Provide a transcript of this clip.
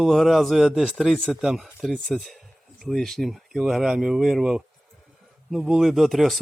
Минулого разу я десь 30, там, 30 з лишнім кілограмів вирвав. Ну, були до 300.